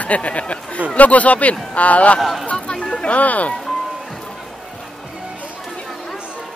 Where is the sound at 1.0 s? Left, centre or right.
Left.